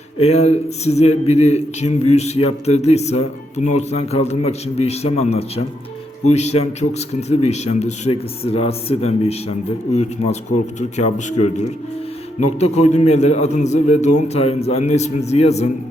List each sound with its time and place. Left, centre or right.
0.2 s speech: left